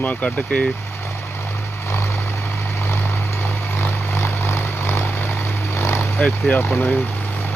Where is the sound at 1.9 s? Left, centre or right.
Left.